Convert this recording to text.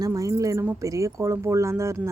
மைண்டில் என்னமோ பெரிய கோலம் போடலாம் தான் இருந்தேன்.